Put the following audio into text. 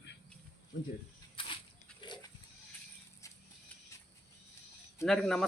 అందరికీ.